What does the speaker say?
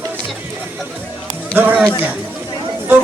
Доброго дня.